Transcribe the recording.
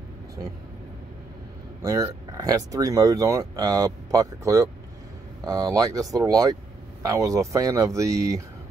See, there it has three modes on it. Pocket clip. I like this little light. I was a fan of the